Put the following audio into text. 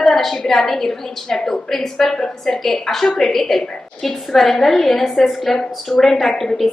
రక్తదాన శిబిరాన్ని నిర్వహించినట్టు principal professor K Ashok Reddy తెలిపారు. Kids Warangal NSS club student activity.